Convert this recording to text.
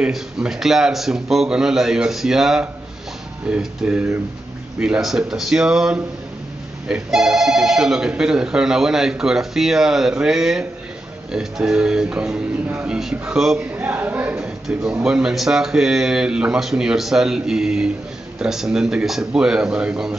Es mezclarse un poco, ¿no? La diversidad y la aceptación. Así que yo lo que espero es dejar una buena discografía de reggae y hip hop, con buen mensaje, lo más universal y trascendente que se pueda, para que cuando